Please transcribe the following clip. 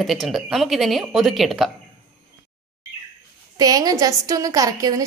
എടുത്തിട്ടുണ്ട്. നമുക്കിതിനെ ഒതുക്കിയെടുക്കാം. തേങ്ങ ജസ്റ്റ് ഒന്ന് കറക്കിയതിന്.